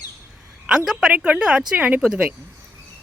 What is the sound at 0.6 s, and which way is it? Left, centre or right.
Speech, centre.